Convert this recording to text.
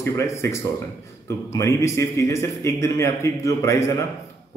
की प्राइस 6000। तो मनी भी सेव कीजिए, सिर्फ एक दिन में आपकी जो प्राइस है ना।